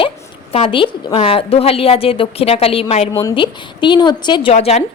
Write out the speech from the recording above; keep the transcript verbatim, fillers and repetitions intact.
কাঁদির দোহালিয়া যে দক্ষিণাকালী মায়ের মন্দির। তিন হচ্ছে জজান।